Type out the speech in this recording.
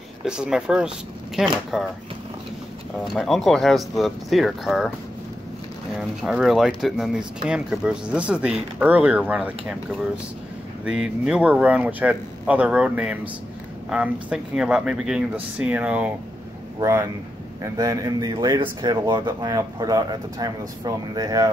This is my first camera car. My uncle has the theater car, and I really liked it. And then these CAM cabooses. This is the earlier run of the CaMcaboose. The newer run, which had other road names, I'm thinking about maybe getting the C&O run. And then in the latest catalog that Lionel put out at the time of this filming, they have